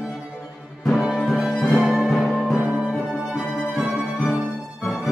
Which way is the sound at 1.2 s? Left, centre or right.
Centre.